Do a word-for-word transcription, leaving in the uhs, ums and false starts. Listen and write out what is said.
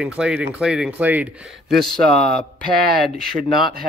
And clayed and clayed and clayed. This uh, pad should not have.